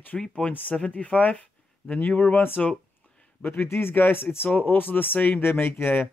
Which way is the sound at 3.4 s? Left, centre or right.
Left.